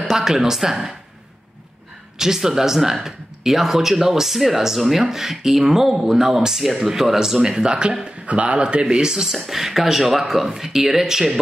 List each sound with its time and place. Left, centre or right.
0.1 s speech: centre
2.1 s speech: centre
6.9 s speech: centre
8.3 s a man's voice: right
8.5 s speech: right
8.9 s speech: centre